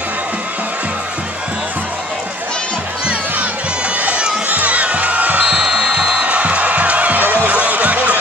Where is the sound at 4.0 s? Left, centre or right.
Right.